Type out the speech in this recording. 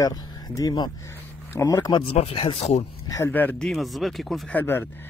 ديما عمرك ما تزبر في الحال سخون، الحال بارد ديما الزبير كيكون في الحال بارد.